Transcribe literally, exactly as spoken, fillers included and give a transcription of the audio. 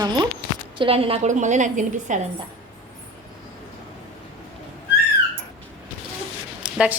చూడండి, నా కొడుకు మళ్ళీ నాకు తినిపిస్తాడంట. దక్ష.